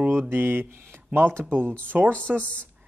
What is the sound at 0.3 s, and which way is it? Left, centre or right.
Speech, right.